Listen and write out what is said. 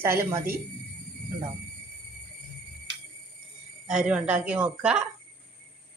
വെച്ചാലും മതി. ഉണ്ടോ? എല്ലാവരും ഉണ്ടാക്കി നോക്കുക.